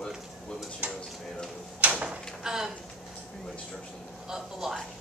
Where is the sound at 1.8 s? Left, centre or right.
Right.